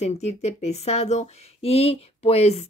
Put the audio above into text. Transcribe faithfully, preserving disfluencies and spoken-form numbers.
Sentirte pesado y pues